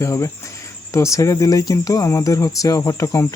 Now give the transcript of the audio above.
হবে। তো ছেড়ে দিলেই কিন্তু আমাদের হচ্ছে অফারটা কমপ্লিট।